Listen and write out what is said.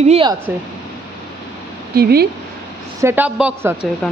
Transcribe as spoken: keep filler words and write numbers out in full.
TV আছে, TV set up box আছে এখানে।